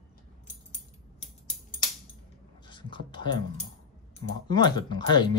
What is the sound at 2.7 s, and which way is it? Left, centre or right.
A man's voice, centre.